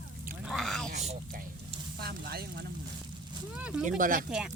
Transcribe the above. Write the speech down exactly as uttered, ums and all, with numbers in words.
ฟาร์มหลายยังวะน้ำมัน เห็นบ่ล่ะ แท้